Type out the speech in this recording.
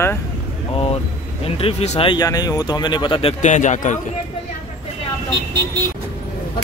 है और entry fees है या नहीं वो तो हमें नहीं पता, देखते हैं जा कर के।